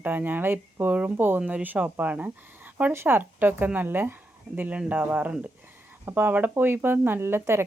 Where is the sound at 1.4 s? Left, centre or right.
Right.